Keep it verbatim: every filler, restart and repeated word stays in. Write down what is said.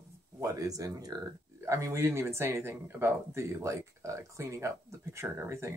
What is in here? I mean, we didn't even say anything about the like uh, cleaning up the picture and everything.